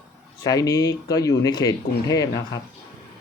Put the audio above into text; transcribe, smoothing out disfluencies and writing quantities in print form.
ไซต์นี้ก็อยู่ในเขตกรุงเทพนะครับ